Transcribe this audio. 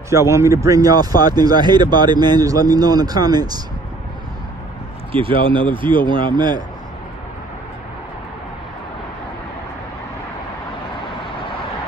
If y'all want me to bring y'all 5 things I hate about it, man, just let me know in the comments. Give y'all another view of where I'm at.